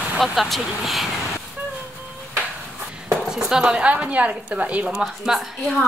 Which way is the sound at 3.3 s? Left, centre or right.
Centre.